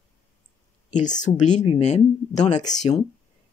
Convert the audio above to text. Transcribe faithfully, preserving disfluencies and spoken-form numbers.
Il s'oublie lui-même dans l'action.